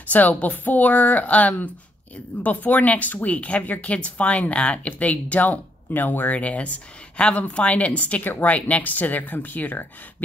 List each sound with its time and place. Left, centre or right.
0.0 s speech: left